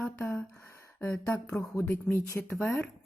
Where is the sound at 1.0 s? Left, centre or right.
Left.